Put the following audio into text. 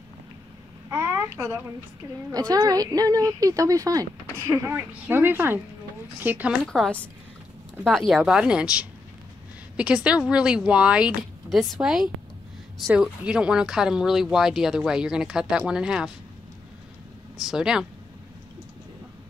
Oh, that one's getting really It's all right. No, no, they'll be fine. They'll be fine. Keep coming across. About, yeah, about an inch. Because they're really wide this way. So you don't want to cut them really wide the other way. You're going to cut that one in half. Slow down.